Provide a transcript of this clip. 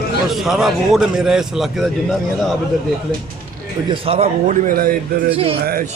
और सारा वार्ड मेरा इस इलाके का जितना भी है ना, आप इधर देख लें तो ये सारा वार्ड मेरा इधर जो है।